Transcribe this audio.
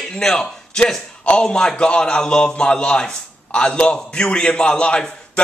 There, just, oh my God, I love my life. I love beauty in my life.